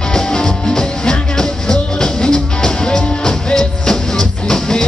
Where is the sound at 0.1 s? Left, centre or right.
Centre.